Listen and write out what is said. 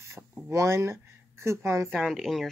One coupon found in your